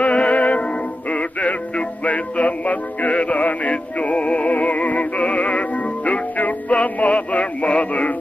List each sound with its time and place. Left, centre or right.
0.0 s music: left